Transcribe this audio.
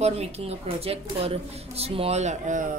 For making a project for small.